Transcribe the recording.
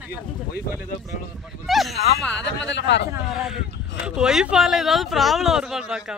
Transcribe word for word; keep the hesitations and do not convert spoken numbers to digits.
ஒய்ஃபால ஏதாவது ப்ராப்ளம் வருமான்னு. ஆமா, அத முதல்ல பாருங்க. ஒய்ஃபால ஏதாவது ப்ராப்ளம் வருமான்னு பார்க்க.